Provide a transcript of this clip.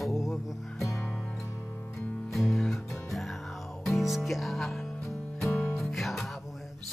But now he's got cobwebs.